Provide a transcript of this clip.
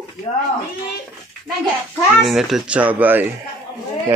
Ini ada cabai.